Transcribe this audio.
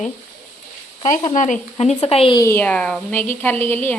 काय करणार आहे? हनीचं काही मॅगी खाल्ली गेली.